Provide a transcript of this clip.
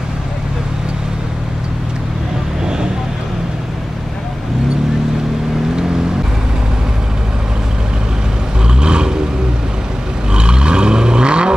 (no speech)